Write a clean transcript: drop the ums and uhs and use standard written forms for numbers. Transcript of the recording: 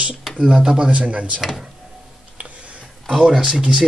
La tapa desenganchada. Ahora, si quisiera